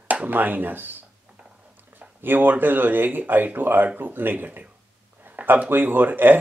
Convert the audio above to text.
तो माइनस ये वोल्टेज हो जाएगी I2 R2 negative. अब कोई और।